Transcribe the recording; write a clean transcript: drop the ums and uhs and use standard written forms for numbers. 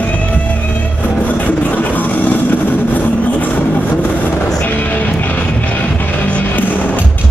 (no speech)